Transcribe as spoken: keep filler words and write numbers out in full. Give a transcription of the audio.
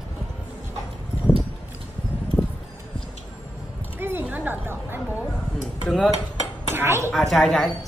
Cái gì nó đỏ đỏ ấy bố? Ừ, tương ớt. Trái. À, à trái trái.